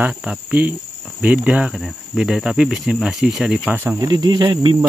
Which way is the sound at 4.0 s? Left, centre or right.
Right.